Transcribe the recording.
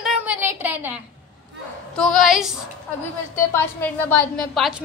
15 minute रहना है। तो गाइस, अभी मिलते हैं 5 मिनट में बाद में 5।